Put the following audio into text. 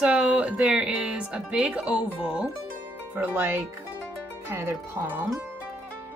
So there is a big oval for like kind of their palm.